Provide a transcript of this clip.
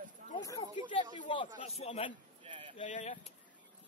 Go fucking get me one. That's what I meant. Yeah.